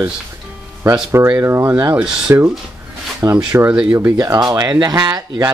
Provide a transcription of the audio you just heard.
His respirator on now, his suit, and I'm sure that you'll be getting, oh, and the hat. You got